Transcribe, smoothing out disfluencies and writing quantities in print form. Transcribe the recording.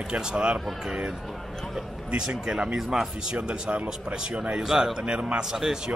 Aquí al Sadar, porque dicen que la misma afición del Sadar los presiona a ellos a tener más afición.